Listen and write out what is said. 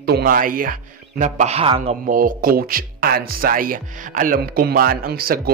Tungay. Napahanga mo, Coach Ansay. Alam ko man ang sagot.